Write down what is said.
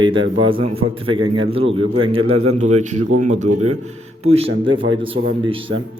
Bazen ufak tefek engeller oluyor. Bu engellerden dolayı çocuk olmadığı oluyor. Bu işlemde faydası olan bir işlem.